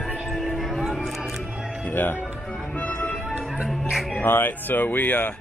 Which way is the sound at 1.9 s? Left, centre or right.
Left.